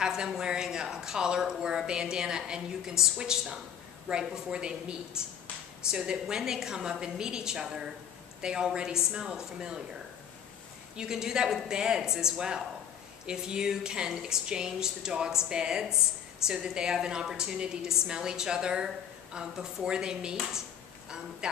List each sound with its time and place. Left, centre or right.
0.0 s speech: centre
11.0 s speech: centre